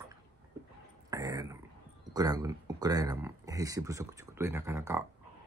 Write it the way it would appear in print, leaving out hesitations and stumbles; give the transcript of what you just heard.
ウクライナも兵士不足ということで、なかなか。